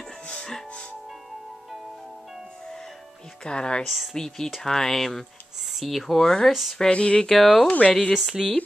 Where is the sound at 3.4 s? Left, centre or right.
Centre.